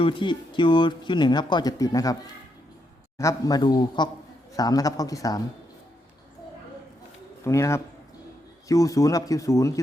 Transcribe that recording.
ที่ Q 1ครับก็จะติดนะครับ นะครับ มาดูข้อ3นะครับข้อที่ 3 ตรงนี้นะครับ Q 0ครับ Q 0 Q